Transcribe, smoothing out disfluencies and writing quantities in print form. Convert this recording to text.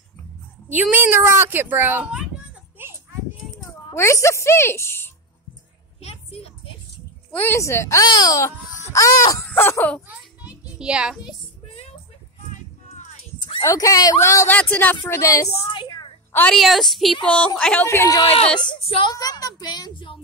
You mean the rocket, bro. No, I'm doing the fish. I'm doing the rocket. Where's the fish? Can't see the fish. Where is it? Oh! Oh! Yeah. Okay, well, that's enough for this. Adios, people. I hope you enjoyed this. Show them the banjo.